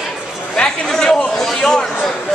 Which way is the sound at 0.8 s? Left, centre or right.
Centre.